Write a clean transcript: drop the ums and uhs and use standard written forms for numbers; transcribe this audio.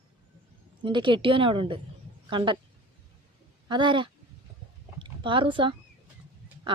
നിന്റെ കെട്ടിയോൻ അവിടെ ഉണ്ട്, കണ്ടൻ. അതാരാ? പാറൂസാ?